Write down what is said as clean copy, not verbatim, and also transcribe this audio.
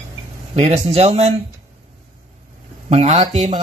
Ladies and gentlemen, mga ate, mga